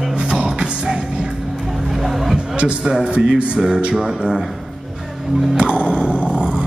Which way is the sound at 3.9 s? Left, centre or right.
Right.